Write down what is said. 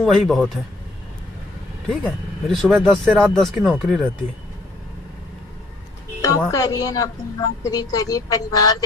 वही बहुत है। ठीक है, मेरी सुबह 10 से रात 10 की नौकरी रहती है। तो आप करिए ना, अपनी नौकरी करिए, परिवार।